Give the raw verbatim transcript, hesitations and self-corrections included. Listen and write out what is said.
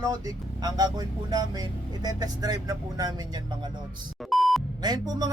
Lodi, ang gagawin po namin, ite-test drive na po namin yan, mga lods. Ngayon po, mga